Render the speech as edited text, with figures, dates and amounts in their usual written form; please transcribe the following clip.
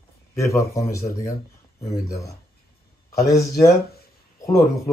Befarq qolmaysizlar degan umiddaman. Qalaysiz, jiyan? Uxlavering.